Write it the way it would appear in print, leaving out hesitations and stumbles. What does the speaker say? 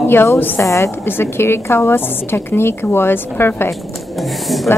Yo said the Kirikawa's technique was perfect.